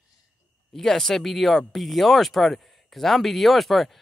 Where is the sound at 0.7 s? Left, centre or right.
Centre.